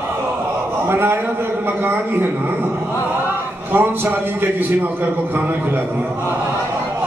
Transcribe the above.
बनाया तो एक मकान ही है ना, कौन सा अली के किसी नौकर को खाना खिला दिया?